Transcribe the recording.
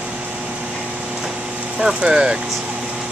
Perfect.